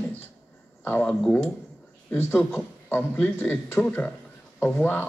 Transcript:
Our goal is to complete a total of